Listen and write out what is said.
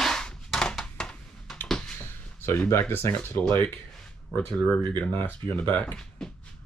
So you back this thing up to the lake or to the river, you get a nice view in the back.